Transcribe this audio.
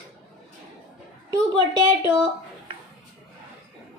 2 potato.